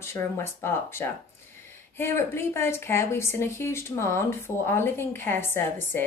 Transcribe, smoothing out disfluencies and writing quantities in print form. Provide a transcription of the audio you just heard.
Hampshire and West Berkshire. Here at Bluebird Care, we've seen a huge demand for our live-in care services.